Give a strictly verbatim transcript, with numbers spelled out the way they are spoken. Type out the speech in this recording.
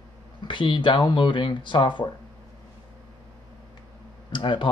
P downloading software. I apologize.